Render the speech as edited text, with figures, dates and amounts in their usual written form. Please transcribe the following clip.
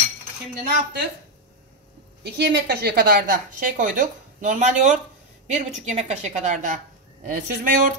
Şimdi ne yaptık? 2 yemek kaşığı kadar da şey koyduk. Normal yoğurt. 1,5 yemek kaşığı kadar da süzme yoğurt.